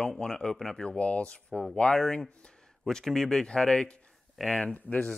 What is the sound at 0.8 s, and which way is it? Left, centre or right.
Speech, left.